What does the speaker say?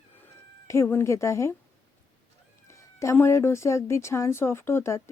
ठेवून घेत आहे. त्यामुळे डोसे अगदी छान सॉफ्ट होतात.